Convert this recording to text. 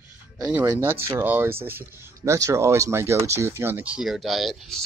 Anyway, nuts are always my go-to if you're on the keto diet.